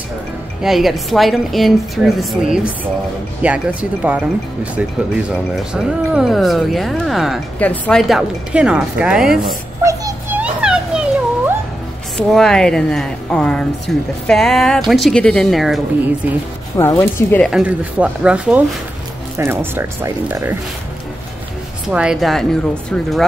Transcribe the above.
Yeah, you got to slide them in through the sleeves. Bottom. Yeah, go through the bottom. At least they put these on there. So oh, yeah. Got to slide that little pin off, guys. What are you doing, Marshmallow? Sliding that arm through the fab. Once you get it in there, it'll be easy. Well, once you get it under the ruffle, then it will start sliding better. Slide that noodle through the